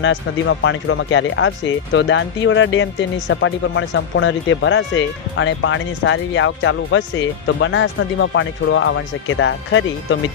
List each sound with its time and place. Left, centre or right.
0.0 s speech: left